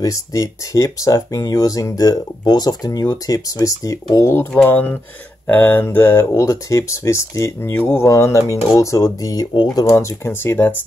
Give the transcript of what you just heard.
With the tips, I've been using the both of the new tips with the old one and all the tips with the new one. I mean, also the older ones, you can see that's